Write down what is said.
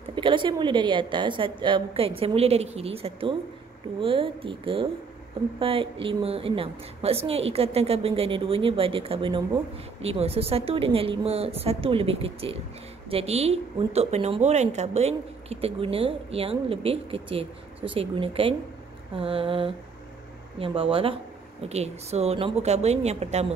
Tapi kalau saya mula dari atas, bukan, saya mula dari kiri, 1, 2, 3, 4, 5, 6. Maksudnya ikatan karbon ganda duanya pada karbon nombor 5. So 1 dengan 5, 1 lebih kecil. Jadi untuk penomboran karbon, kita guna yang lebih kecil. So saya gunakan yang bawah lah. Okey, so nombor karbon yang pertama.